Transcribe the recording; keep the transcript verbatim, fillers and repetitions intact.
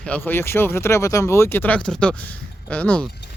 А якщо вже треба там великий трактор, то е, ну,